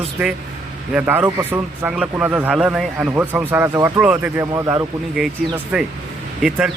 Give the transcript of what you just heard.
सुचते. या दारूपासून चांगलं कुणाचं झालं नाही आणि होत संसाराचं वाटोळं होते, त्यामुळं दारू कुणी घ्यायची नसते. इतर.